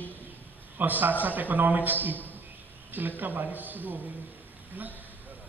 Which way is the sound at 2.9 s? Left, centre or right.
Right.